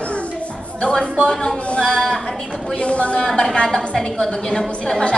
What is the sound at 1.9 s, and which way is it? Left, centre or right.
Speech, centre.